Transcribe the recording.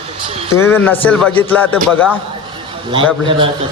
तुम्ही जर नसेल बघितला तर बघा.